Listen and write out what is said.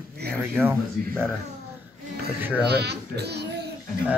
There we go. Better picture of it.